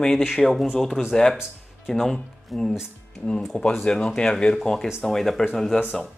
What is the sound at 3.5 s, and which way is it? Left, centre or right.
Speech, left.